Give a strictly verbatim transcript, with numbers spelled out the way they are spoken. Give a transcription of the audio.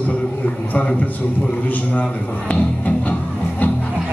Per fare un pezzo un po' originale.